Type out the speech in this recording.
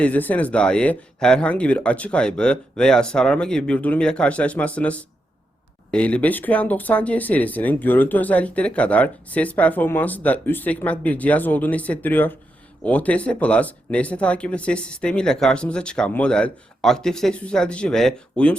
İzleseniz dahi herhangi bir açı kaybı veya sararma gibi bir durum ile karşılaşmazsınız. 55QN90C serisinin görüntü özellikleri kadar ses performansı da üst segment bir cihaz olduğunu hissettiriyor. OTS Plus nesne takipli ses sistemiyle karşımıza çıkan model, aktif ses yükseltici ve uyum